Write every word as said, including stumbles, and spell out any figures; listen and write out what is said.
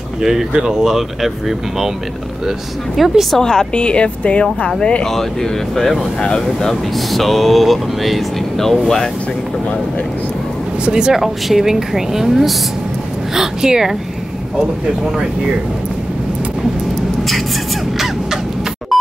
Yeah, you're gonna love every moment of this. You'll be so happy if they don't have it. Oh, dude, if they don't have it, that would be so amazing. No waxing for my legs. So these are all shaving creams. Here. Oh, look, there's one right here.